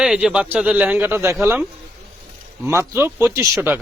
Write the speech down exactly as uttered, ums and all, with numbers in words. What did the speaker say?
এই যে বাচ্চাদের লেহেঙ্গাটা দেখালাম, মাত্র পঁচিশশো টাকা।